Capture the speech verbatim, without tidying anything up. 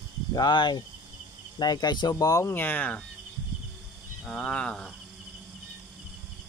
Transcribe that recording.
Rồi, đây cây số bốn nha. À.